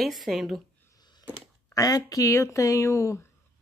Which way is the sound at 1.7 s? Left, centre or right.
Left.